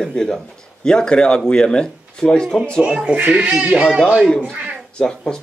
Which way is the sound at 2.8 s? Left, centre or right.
Centre.